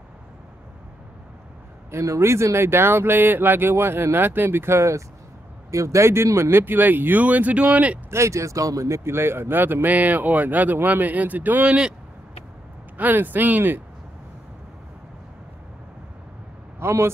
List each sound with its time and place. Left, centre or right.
1.9 s speech: right
8.1 s speech: right
11.6 s speech: centre
12.9 s speech: right
16.8 s speech: right